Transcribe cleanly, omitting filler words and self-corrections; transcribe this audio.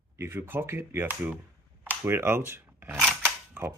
If you cock it, you have to pull it out and cock.